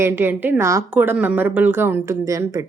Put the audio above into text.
ఏంటి అంటే నాకు కూడా మెమరబుల్గా ఉంటుంది అని.